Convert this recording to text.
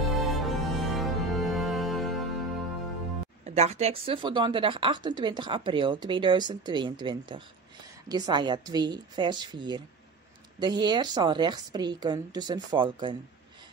Dagteksten voor donderdag 28 april 2022. Jesaja 2, vers 4. De Heer zal recht spreken tussen volken.